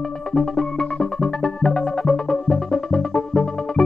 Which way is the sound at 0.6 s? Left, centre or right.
Centre.